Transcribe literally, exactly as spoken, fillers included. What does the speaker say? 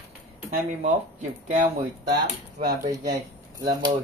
hai mươi mốt, chiều cao mười tám và bề dày là mười.